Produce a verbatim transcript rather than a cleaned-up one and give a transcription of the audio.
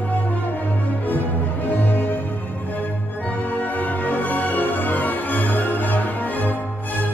(no speech)